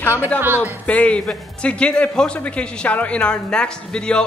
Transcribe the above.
Comment down below, babe, to get a post notification shout out in our next video.